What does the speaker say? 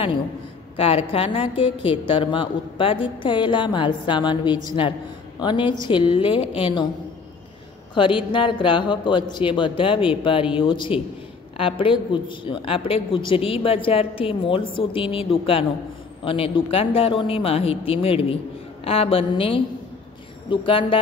જાણ્યું. કારખાના કે ખેતરમાં ઉત્પાદિત થયેલા માલસામાન વેચનાર અને છેલ્લે એનો ખરીદનાર ગ્રાહક વચ્ચે બધા વેપારીઓ છે. આપણે ગુજરી બજારથી મોલ સુધીની દુકાનો અને દુકાનદારોની માહિતી મેળવી. આ બંને દુકાનદાર.